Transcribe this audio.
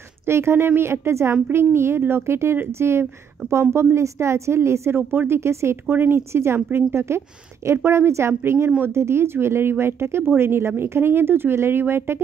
তো এখানে আমি একটা জাম্পরিং নিয়ে লকেটের যে পমপম লেসটা আছে লেসের ওপর দিকে সেট করে নিচ্ছি জাম্পরিংটাকে। এরপর আমি জাম্পরিংয়ের মধ্যে দিয়ে জুয়েলারি ওয়্যারটাকে ভরে নিলাম। এখানে কিন্তু জুয়েলারি ওয়্যারটাকে